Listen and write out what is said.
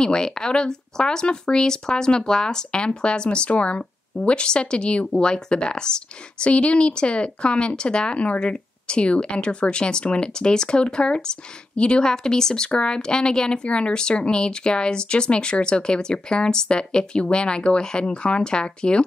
Anyway, out of Plasma Freeze, Plasma Blast, and Plasma Storm, which set did you like the best? So you do need to comment to that in order to enter for a chance to win at today's CodeCards. You do have to be subscribed, and again, if you're under a certain age, guys, just make sure it's okay with your parents that if you win, I go ahead and contact you.